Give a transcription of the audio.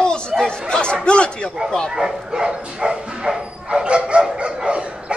That there's a possibility of a problem.